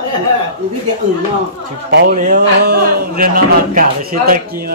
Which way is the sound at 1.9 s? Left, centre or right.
Right.